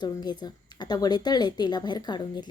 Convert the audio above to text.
तळून घ्यायचं. आता वडे तळले, तेलाबाहेर काढून घेतले.